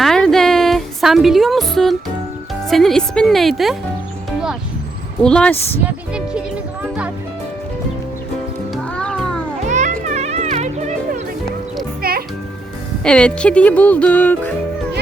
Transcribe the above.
Nerede? Sen biliyor musun? Senin ismin neydi? Ulaş. Ulaş. Ya bizim kedimiz orada. Aa. Arkadaş olduk. İşte. Evet, kediyi bulduk.